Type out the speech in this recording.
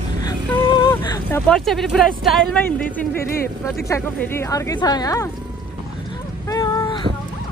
यहाँ पर्छ फेरि पुरा स्टाइलमा हिँड्दैछिन्, फेरि प्रतीक्षाको फेरि अर्कै छ यहाँ।